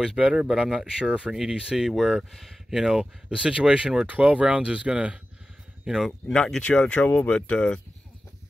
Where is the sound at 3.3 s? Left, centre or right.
Right.